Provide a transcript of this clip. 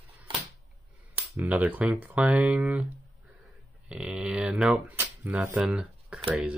Another Klinklang. And nope, nothing crazy.